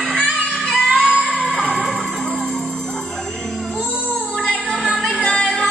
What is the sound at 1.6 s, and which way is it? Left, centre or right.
Music, left.